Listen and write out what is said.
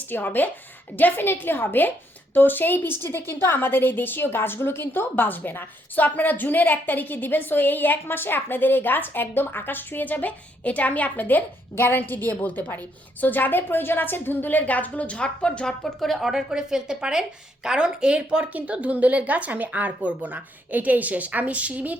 হবে, ডেফিনেটলি হবে। তো সেই বৃষ্টিতে কিন্তু আমাদের এই দেশীয় গাছগুলো কিন্তু বাঁচবে না। সো আপনারা জুনের 1 তারিখে দিবেন। সো এই এক মাসে আপনাদের এই গাছ একদম আকাশ ছুঁয়ে যাবে, এটা আমি আপনাদের গ্যারান্টি দিয়ে বলতে পারি। সো যাদের প্রয়োজন আছে ধুন্দুলের গাছগুলো ঝটপট ঝটপট করে অর্ডার করে ফেলতে পারেন, কারণ এরপর কিন্তু ধুন্দুলের গাছ আমি আর করব না, এটাই শেষ। আমি সীমিত।